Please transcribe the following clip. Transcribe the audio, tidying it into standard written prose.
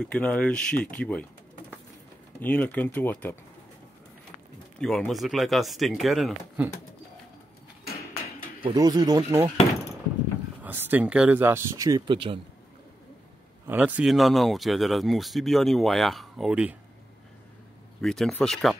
Looking a little shaky, boy. You ain't looking to what up. You almost look like a stinkhead, you know. For those who don't know, a stinkhead is a stray pigeon. I'm not seeing none out here. There mostly be on the wire out there, waiting for scrap.